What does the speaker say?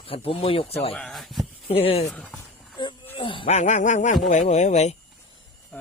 คันผมบ่ยกซอย ว่างว่างว่างว่างบ่ไหวบ่ไหวบ่ไหว